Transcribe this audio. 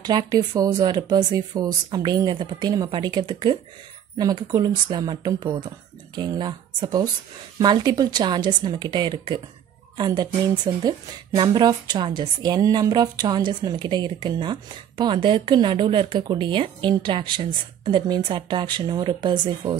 Attractive force or repulsive force அப்படிங்கிறத பற்றி நம்ம படிக்கிறதுக்கு நமக்கு கூலும்ஸ் லா மட்டும் போதும், ஓகேங்களா? Suppose multiple charges நம்மக்கிட்ட இருக்குது, and that means வந்து number of charges, n number of charges நம்மக்கிட்ட இருக்குன்னா, இப்போ அதற்கு நடுவில் இருக்கக்கூடிய interactions, that means அட்ராக்ஷனோ repulsive force.